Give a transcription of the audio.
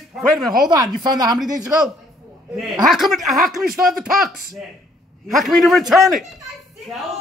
Wait a minute, hold on. You found out how many days ago? How come you still have the tux? How come you didn't return it?